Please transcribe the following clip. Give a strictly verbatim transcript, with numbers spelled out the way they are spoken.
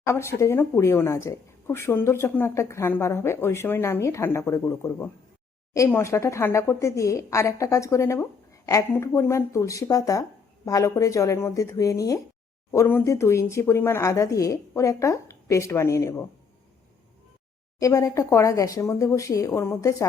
আবার সেটা যেন পুড়েও না যায়। খুব সুন্দর যখন একটা ঘ্রাণ বার হবে ওই সময় নামিয়ে ঠান্ডা করে গুঁড়ো করব। এই মশলাটা ঠান্ডা করতে দিয়ে আর একটা কাজ করে নেব। এক মুঠো পরিমাণ তুলসী পাতা ভালো করে জলের মধ্যে ধুয়ে নিয়ে ওর মধ্যে দুই ইঞ্চি পরিমাণ আদা দিয়ে ওর একটা পেস্ট বানিয়ে নেব। এবার একটা কড়া গ্যাসের মধ্যে বসিয়ে ওর মধ্যে চার